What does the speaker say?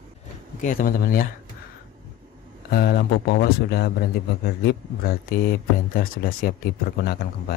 Oke teman-teman ya, lampu power sudah berhenti berkedip, berarti printer sudah siap dipergunakan kembali.